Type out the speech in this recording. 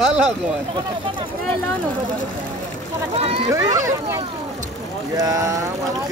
ভালো। ইয়া।